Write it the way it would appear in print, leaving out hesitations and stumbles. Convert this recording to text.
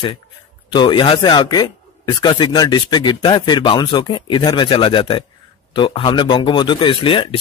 तो यहाँ से आके इसका सिग्नल डिश पे गिरता है, फिर बाउंस होके इधर में चला जाता है। तो हमने बंगबंधु को इसलिए।